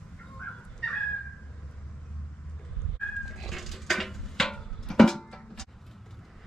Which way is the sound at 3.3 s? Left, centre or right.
Centre.